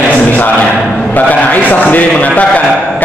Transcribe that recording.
Semisalnya. Bahkan Aisyah sendiri mengatakan,